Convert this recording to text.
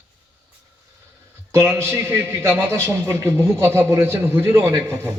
কোরআন শরীফে পিতামাতা সম্পর্কে বহু কথা বলেছেন, হুজুরও অনেক কথা।